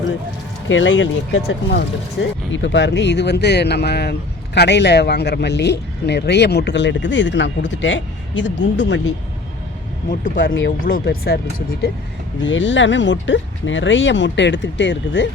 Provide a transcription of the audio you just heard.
கிளைகள் எக்கச்சக்கமாக வந்துருச்சு. இப்போ பாருங்கள், இது வந்து நம்ம கடையில் வாங்குற மல்லி நிறைய மொட்டுக்கள் எடுக்குது. இதுக்கு நான் கொடுத்துட்டேன். இது குண்டு மல்லி மொட்டு பாருங்கள் எவ்வளோ பெருசாக இருக்குன்னு சொல்லிட்டு. இது எல்லாமே மொட்டு நிறைய மொட்டு எடுத்துக்கிட்டே இருக்குது.